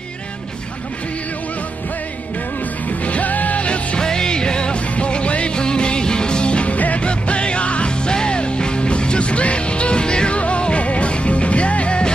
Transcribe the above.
I can feel your love fading. Girl, it's fading away from me. Everything I said just seems to be wrong. Yeah.